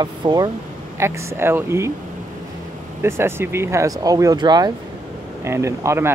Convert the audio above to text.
RAV4 XLE. This SUV has all-wheel drive and an automatic.